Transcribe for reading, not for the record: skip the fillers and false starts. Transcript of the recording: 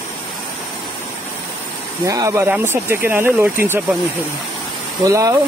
यहाँ अब राम्रोसँग टेकेन भने लोटिन्छ पनि फेरि। खोला हो।